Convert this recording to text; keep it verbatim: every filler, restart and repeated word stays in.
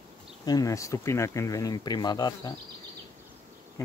În stupină când venim prima dată.